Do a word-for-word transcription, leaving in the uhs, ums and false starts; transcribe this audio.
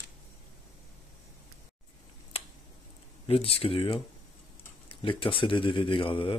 Le disque dur, lecteur C D D V D graveur.